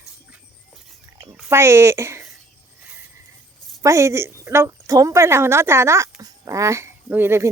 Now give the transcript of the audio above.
ไป เราถมไปแล้วเนาะจ้าเนาะไปลุยเลยพี่